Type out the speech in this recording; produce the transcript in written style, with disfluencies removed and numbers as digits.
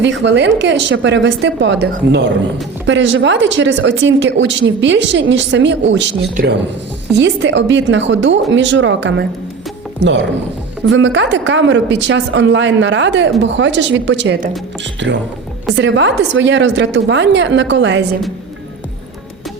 2 хвилинки, щоб перевести подих. Норм. Переживати через оцінки учнів більше, ніж самі учні. Стрьом. Їсти обід на ходу між уроками. Норм. Вимикати камеру під час онлайн-наради, бо хочеш відпочити. Стрьом. Зривати своє роздратування на колезі.